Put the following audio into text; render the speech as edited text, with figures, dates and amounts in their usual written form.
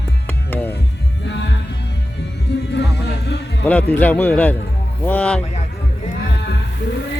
เออ บ่แล้วตีแล้วมือเลยนี่ว้าย